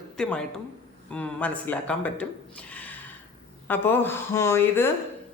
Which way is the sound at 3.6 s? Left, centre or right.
Centre.